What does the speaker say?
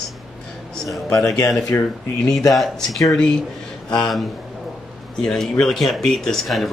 So, but again, if you need that security, you know, you really can't beat this kind of